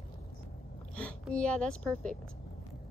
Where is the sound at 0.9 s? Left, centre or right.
Centre.